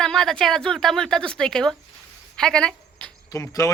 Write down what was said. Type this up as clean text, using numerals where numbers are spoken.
माझा चेहरा जुलता मुलता दिसतोय काय हो, हाय का नाही? तुमचं.